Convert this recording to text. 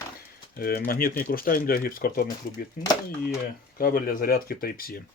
Магнітний кронштейн для гіпсокартонних робіт, ну і кабель для зарядки Type-C.